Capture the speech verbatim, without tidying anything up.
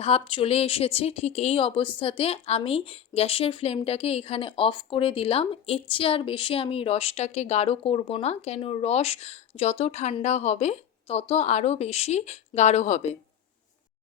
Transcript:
ভাব চলে এসেছে। ঠিক এই অবস্থাতে আমি গ্যাসের ফ্লেমটাকে এখানে অফ করে দিলাম। এর চেয়ে আর বেশি আমি রসটাকে গাঢ় করব না, কেন রস যত ঠান্ডা হবে তত আরও বেশি গাঢ় হবে।